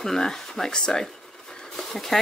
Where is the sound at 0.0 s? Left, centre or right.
Centre.